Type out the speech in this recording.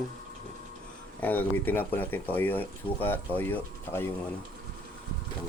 Ayan, gagamitin na po natin toyo, suka, toyo, tsaka yung ano, yung